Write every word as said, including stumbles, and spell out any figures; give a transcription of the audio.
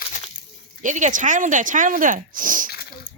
এদিকে ছায়ার মধ্যে আয়, ছায়ার মধ্যে আয়।